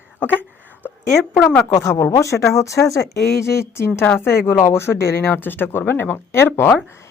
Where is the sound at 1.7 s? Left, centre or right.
Left.